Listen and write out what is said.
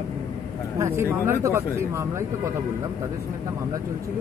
হ্যাঁ, সেই মামলাই তো কথা বললাম, তাদের সঙ্গে একটা মামলা চলছিল।